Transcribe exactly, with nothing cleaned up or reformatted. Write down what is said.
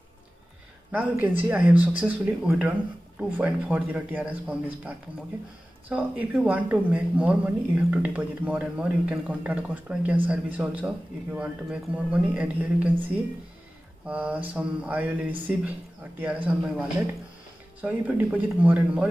Now you can see I have successfully withdrawn two point four zero T R S from this platform. Okay, so if you want to make more money, you have to deposit more and more. You can contact customer care service also if you want to make more money. And here you can see uh, some I will receive uh, T R S on my wallet. So if you deposit more and more,